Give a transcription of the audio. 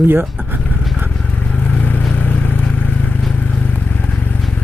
เยอะ